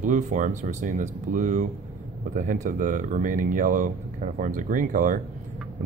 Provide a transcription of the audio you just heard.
Blue forms, so we're seeing this blue with a hint of the remaining yellow, kind of forms a green color. And